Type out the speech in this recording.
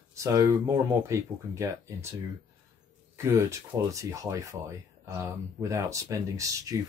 So more and more people can get into good quality hi-fi without spending stupid.